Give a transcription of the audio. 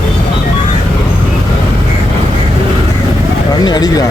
தண்ணி அடிக்கிறான்.